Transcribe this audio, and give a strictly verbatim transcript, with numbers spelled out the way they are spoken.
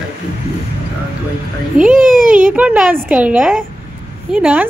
ये ये कौन डांस कर रहा है? ये डांस।